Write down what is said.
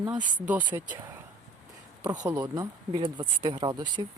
У нас досить прохолодно, біля 20 градусів.